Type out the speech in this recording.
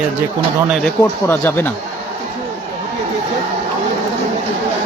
যে কোনো ধরনের রেকর্ড করা যাবে না।